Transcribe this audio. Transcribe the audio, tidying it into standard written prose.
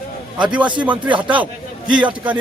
आदिवासी मंत्री हटाव ही या ठिकाणी.